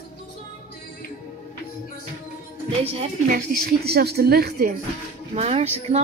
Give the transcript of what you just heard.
Deze Happiness die schieten zelfs de lucht in. Maar ze knallen.